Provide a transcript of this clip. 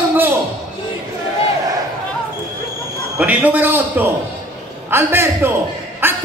Con il numero 8 Alberto.